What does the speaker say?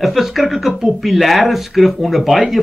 'n Verskriklike populêre skrif onder baie.